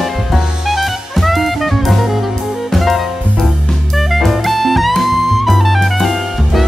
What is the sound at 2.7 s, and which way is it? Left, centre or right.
Music, centre.